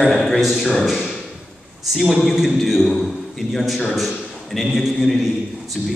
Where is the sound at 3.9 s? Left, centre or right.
Centre.